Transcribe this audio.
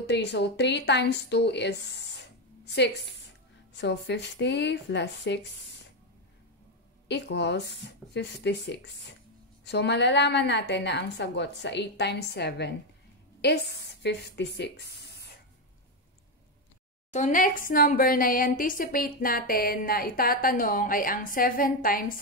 3. So, 3 times 2 is 6. So, 50 plus 6 equals 56. So, malalaman natin na ang sagot sa 8 times 7 is 56. So, next number na i-anticipate natin na itatanong ay ang 7 times